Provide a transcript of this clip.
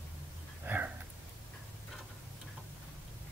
There.